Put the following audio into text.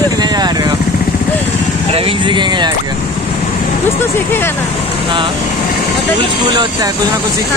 सीखने जा रहे हो? ड्राइविंग सीखेंगे जाके। कुछ तो सीखेगा ना। हाँ, स्कूल स्कूल होता है, कुछ ना कुछ सीख।